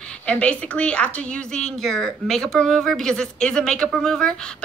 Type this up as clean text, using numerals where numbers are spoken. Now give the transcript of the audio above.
And basically, after using your makeup remover, because this is a makeup remover, but